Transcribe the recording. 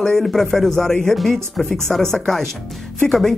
Ele prefere usar aí rebites para fixar essa caixa. Fica bem